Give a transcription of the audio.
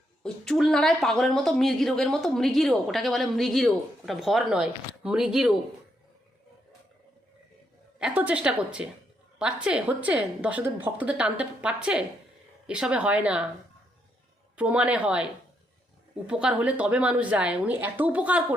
ওই চুল নাড়ায় পাগলের মতো, মৃগী রোগের মতো, মৃগী রোগ ওটাকে বলে, মৃগী রোগ, ওটা ভর নয়, মৃগী রোগ। এত চেষ্টা করছে, পারছে? হচ্ছে? দর্শকদের ভক্তদের টানতে পারছে? এসবে হয় না, প্রমাণে হয়। উপকার হলে তবে মানুষ যায়। উনি এত উপকার।